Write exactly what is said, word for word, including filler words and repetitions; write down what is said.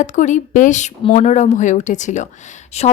করি বেশ মনোরম হয়ে উঠেছিল। সব।